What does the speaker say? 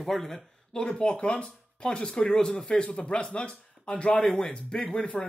Of argument, Logan Paul comes, punches Cody Rhodes in the face with the brass knucks. Andrade wins. Big win for